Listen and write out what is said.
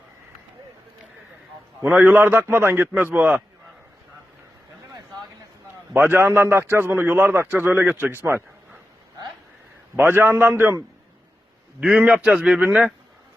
Buna yular takmadan gitmez bu ha. Bacağından takacağız bunu, yular takacağız, öyle geçecek İsmail. Bacağından diyorum, düğüm yapacağız birbirine.